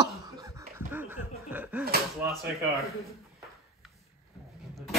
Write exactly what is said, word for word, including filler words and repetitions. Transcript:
Almost lost my car.